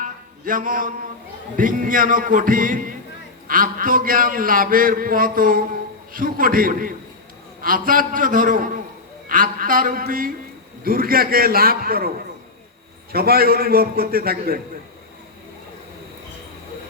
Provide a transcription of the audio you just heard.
যেমন বিজ্ঞান কঠিন, আত্মজ্ঞান লাভের পথও সুকঠিন। আচার্য ধরো, আত্মারূপী দুর্গাকে লাভ করো। সবাই অনুভব করতে থাকবেন।